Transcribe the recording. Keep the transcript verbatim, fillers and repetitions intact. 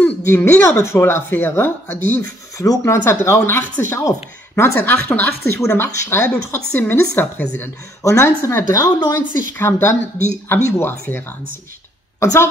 Die Megapatrol-Affäre, die flog neunzehnhundertdreiundachtzig auf. neunzehnhundertachtundachtzig wurde Max Streibl trotzdem Ministerpräsident. Und neunzehnhundertdreiundneunzig kam dann die Amigo-Affäre ans Licht. Und zwar